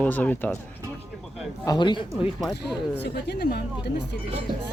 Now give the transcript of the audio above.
Завітати. А горіх маєте? Сьогодні нема, буде на слідуючий раз.